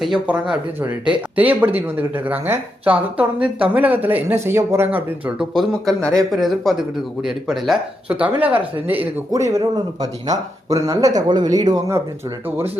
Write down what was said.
செய்ய போறாங்க அப்படின்னு சொல்லிட்டு தெரியப்படுத்திட்டு வந்துகிட்டு இருக்கிறாங்க. ஸோ அதை தொடர்ந்து தமிழகத்தில் என்ன செய்ய போறாங்க அப்படின்னு சொல்லிட்டு பொதுமக்கள் நிறைய பேர் எதிர்பார்த்துக்கிட்டு இருக்கக்கூடிய அடிப்படையில் ஸோ தமிழக அரசு வந்து இதுக்கு கூடிய விரைவில் வந்து பார்த்தீங்கன்னா ஒரு நல்ல தகவலை வெளியிடுவாங்க அப்படின்னு சொல்லிட்டு ஒரு சில